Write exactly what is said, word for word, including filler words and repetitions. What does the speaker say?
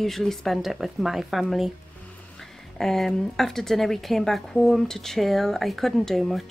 Usually spend it with my family. Um, after dinner we came back home to chill. I couldn't do much.